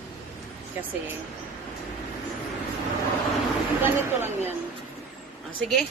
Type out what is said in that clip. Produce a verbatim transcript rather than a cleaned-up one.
Kasi, ganito lang yan. Ah, sige.